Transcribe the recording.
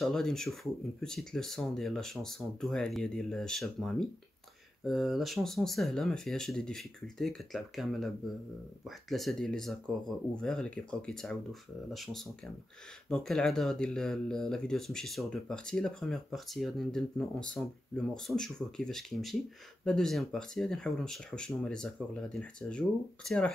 شاء الله غادي نشوفوا une petite leçon ديال la chanson دوها عليا ديال الشاب مامي. La chanson سهلة، ما فيهاش des difficultés، كتلعب كاملة بواحد ثلاثة ديال les accords ouverts اللي كيبقاو كيتعاودوا في la chanson كاملة. Donc كالعادة غادي la vidéo تمشي sur deux parties. La première partie غادي ندندنو ensemble le morceau، نشوفوه كيفاش كيمشي. La deuxième partie غادي نحاولوا نشرحوا شنو هما les accords اللي غادي نحتاجو، اقتراح.